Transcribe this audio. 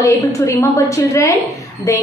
Able to remember, children? The